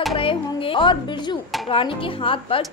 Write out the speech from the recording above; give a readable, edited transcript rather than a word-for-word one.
लग रहे होंगे और बिरजू रानी के हाथ पर।